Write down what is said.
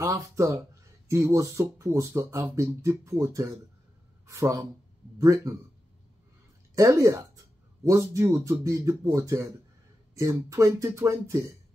After he was supposed to have been deported from Britain. Elliott was due to be deported in 2020.